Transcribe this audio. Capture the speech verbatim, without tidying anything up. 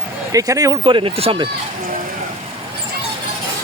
এখানেই হোল্ড করেন একটু সামনে।